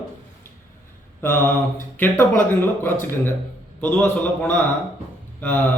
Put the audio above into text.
கெட்ட பழக்கங்களை குறைச்சிக்கோங்க. பொதுவாக சொல்லப்போனால்